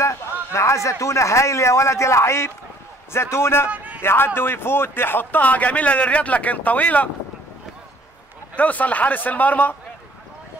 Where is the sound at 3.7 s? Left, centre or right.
Right.